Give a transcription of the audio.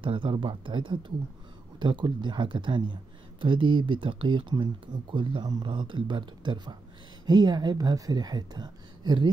3 4 عتت وتاكل، دي حاجة تانية. فدي بتقيق من كل أمراض البرد وبترفع. هي عيبها في ريحتها. الريحة.